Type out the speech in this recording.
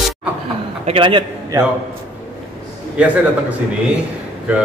Oke, lanjut. Ya. Ya, saya datang ke sini ke